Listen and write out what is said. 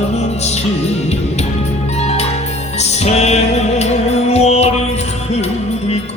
세월이 흐르고.